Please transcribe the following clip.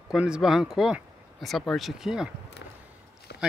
Quando desbarrancou, essa parte aqui, ó.